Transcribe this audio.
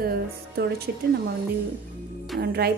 துடைச்சிட்டு நம்ம வந்து ட்ரை.